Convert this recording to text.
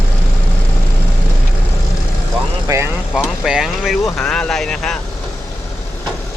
ป๋องแปงป๋องแปงไม่รู้หาอะไรนะคะ